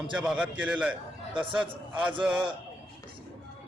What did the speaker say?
आमच्या भागात केलेलं आहे. तसंच आज.